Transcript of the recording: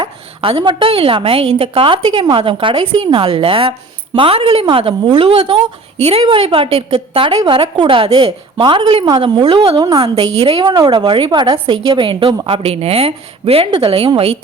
அது மட்டும் இல்லாமல் இந்த கார்த்திகை மாதம் கடைசி நாளில் மார்கழி மாதம் முழுவதும் இறை வழிபாட்டிற்கு தடை வரக்கூடாது, மார்கழி மாதம் முழுவதும் நான் அந்த இறைவனோட வழிபாடை செய்ய வேண்டும் அப்படின்னு வேண்டுதலையும் வைத்து.